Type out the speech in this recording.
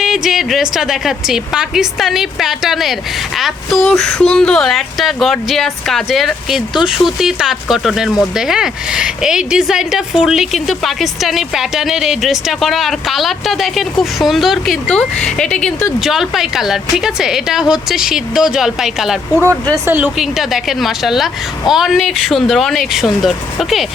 এই যে ড্রেসটা দেখাচ্ছি পাকিস্তানি প্যাটার্নের, এত সুন্দর একটা গর্জিয়াস কাজের কিন্তু সুতি তাঁত কটনের মধ্যে। হ্যাঁ, এই ডিজাইনটা ফুললি কিন্তু পাকিস্তানি প্যাটার্নের এই ড্রেসটা করা। আর কালারটা দেখেন খুব সুন্দর, কিন্তু এটা কিন্তু জলপাই কালার, ঠিক আছে? এটা হচ্ছে সিদ্ধ জলপাই কালার। পুরো ড্রেসের লুকিংটা দেখেন মাশাআল্লাহ, অনেক সুন্দর, অনেক সুন্দর। ওকে।